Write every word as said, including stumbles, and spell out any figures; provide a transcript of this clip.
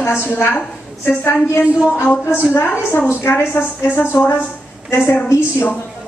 La ciudad se están yendo a otras ciudades a buscar esas, esas horas de servicio.